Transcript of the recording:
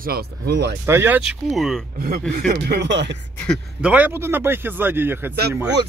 Пожалуйста, вылазь. Да я очкую. Вылазь. Давай я буду на бэхе сзади ехать снимать. Вот.